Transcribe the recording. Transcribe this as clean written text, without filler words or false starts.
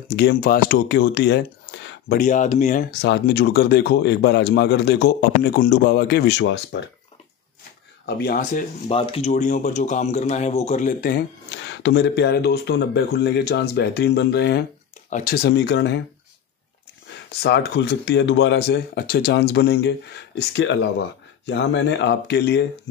Game fast होके होती है। बढ़िया आदमी है, साथ में जुड़कर देखो, एक बार आजमा कर देखो अपने कुंडू बाबा के विश्वास पर। अब यहाँ से बात की जोड़ियों पर जो काम करना है वो कर लेते हैं। तो मेरे प्यारे दोस्तों, 90 खुलने के चांस बेहतरीन बन रहे हैं, अच्छे समीकरण हैं। 60 खुल सकती है दोबारा से, अच्छे चांस बनेंगे। इसके अलावा यहाँ मैंने आपके लिए